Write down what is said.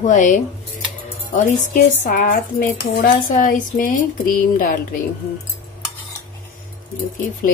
हुआ है। और इसके साथ मैं थोड़ा सा इसमें क्रीम डाल रही हूँ, जो कि।